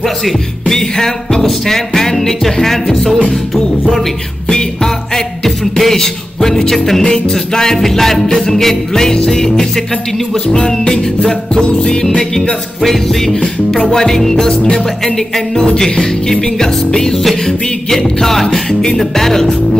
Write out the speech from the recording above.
We have our stand and nature has its own to worry. We are at different page. When you check the nature's diary, life doesn't get lazy. It's a continuous running, the cozy making us crazy, providing us never-ending energy, keeping us busy. We get caught in the battle.